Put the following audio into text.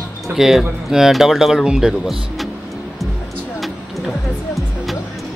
कि double double room दे दो बस। अच्छा, तो कैसे?